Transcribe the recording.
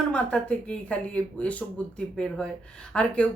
মাথা থেকেই খালি এসব বুদ্ধি বের হয়, আর কেউ।